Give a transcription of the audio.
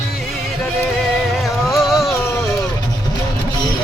રે ઓ.